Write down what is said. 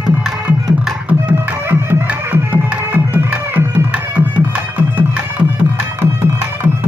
(no speech)